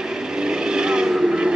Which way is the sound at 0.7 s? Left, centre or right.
Centre.